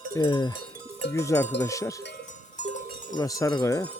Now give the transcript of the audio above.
Yüz arkadaşlar. Burası Sarıkaya.